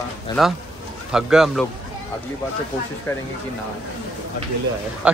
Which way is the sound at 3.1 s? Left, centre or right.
Centre.